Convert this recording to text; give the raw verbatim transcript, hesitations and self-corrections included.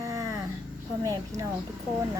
พ่อแม่พี่น้องทุกคน